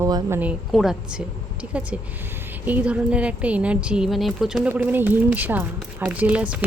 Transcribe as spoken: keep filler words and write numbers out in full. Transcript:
মানে কোঁড়াচ্ছে, ঠিক আছে? এই ধরনের একটা এনার্জি, মানে প্রচণ্ড পরিমাণে হিংসা আর জেলাস।